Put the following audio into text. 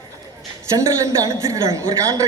சென்ட்ரல்ல இருந்து அனுப்பிச்சிருக்கிறாங்க. ஒரு கான்ட்ராக்ட்.